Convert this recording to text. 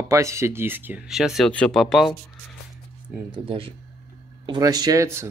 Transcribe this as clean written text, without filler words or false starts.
Попасть все диски. Сейчас я вот все попал. Это даже вращается.